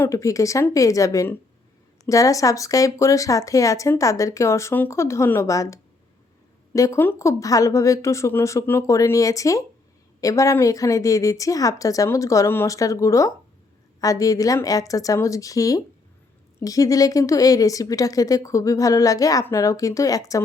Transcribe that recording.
Notification পেয়ে যাবেন। যারা সাবস্ক্রাইব করে সাথে আছেন তাদেরকে অসংখ্য ধন্যবাদ। দেখুন, খুব ভালোভাবে একটু শুকনো শুকনো করে নিয়েছি। এবার আমি এখানে দিয়ে দিচ্ছি হাফ চা চামচ গরম মশলার গুঁড়ো আর দিয়ে দিলাম 1 চা চামচ ঘি। ঘি দিলে কিন্তু এই রেসিপিটা খেতে খুবই ভালো লাগে। আপনারাও কিন্তু 1 চামচ।